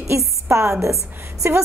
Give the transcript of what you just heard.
Espadas. Se